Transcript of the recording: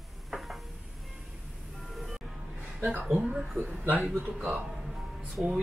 なんか音楽ライブとかそう。